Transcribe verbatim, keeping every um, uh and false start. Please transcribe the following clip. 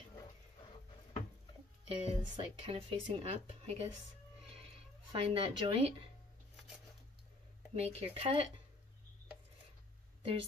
Is like kind of facing up, I guess. Find that joint, make your cut. There's